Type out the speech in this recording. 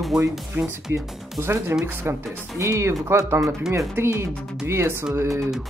Любой, в принципе, устраивает Remix Contest. И выкладывает там, например, 3, 2,